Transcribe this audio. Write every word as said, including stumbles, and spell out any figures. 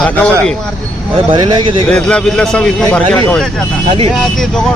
रखा हुआ भी है। अरे, भरेला है कि देख? रेजला बिजला सब इसमें भर के रखा हुआ है। खाली।